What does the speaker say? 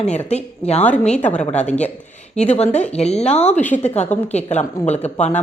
நேரத்தை யாருமே தவற விடாதீங்க. இது வந்து எல்லா விஷயத்துக்காகவும் கேட்கலாம். உங்களுக்கு பணம்.